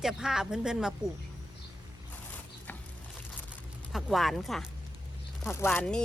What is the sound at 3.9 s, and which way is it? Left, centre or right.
Speech, centre.